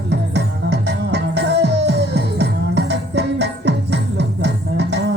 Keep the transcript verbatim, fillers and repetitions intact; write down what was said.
கானமானே. கானகத்தை விட்டு செல்லும் கண்ணம்மா.